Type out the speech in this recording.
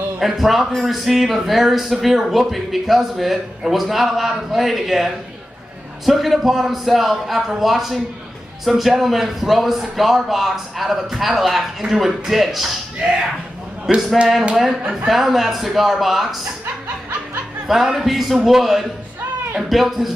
And promptly received a very severe whooping because of it and was not allowed to play it again, took it upon himself after watching some gentleman throw a cigar box out of a Cadillac into a ditch. Yeah! This man went and found that cigar box, found a piece of wood, and built his